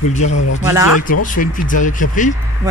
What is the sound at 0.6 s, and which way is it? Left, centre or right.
Speech, centre.